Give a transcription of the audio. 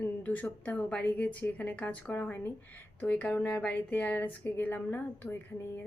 2 সপ্তাহ বাড়ি গেছি, এখানে কাজ করা হয়নি, তো এই কারণে আর বাড়িতে আর আজকে গেলাম না। তো এখানেই।